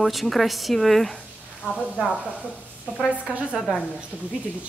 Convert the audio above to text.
Очень красивые. А вот да, попроси, скажи задание, чтобы видели.